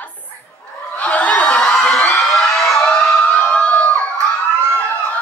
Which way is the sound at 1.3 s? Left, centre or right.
Left.